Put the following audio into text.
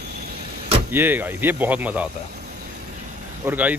ये गाइस ये बहुत मज़ा आता है। और गाइस।